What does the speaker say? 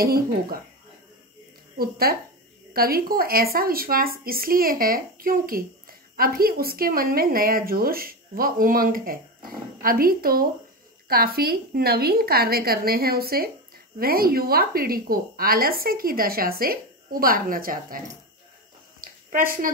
नहीं होगा। उत्तर, कवि को ऐसा विश्वास इसलिए है क्योंकि अभी उसके मन में नया जोश व उमंग है। अभी तो काफी नवीन कार्य करने हैं उसे। वह युवा पीढ़ी को आलस्य की दशा से उबारना चाहता है। प्रश्न।